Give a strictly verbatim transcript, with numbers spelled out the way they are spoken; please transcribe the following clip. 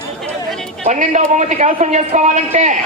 పన్నెండవ బహుమతి కైవసం చేసుకోవాలంటే.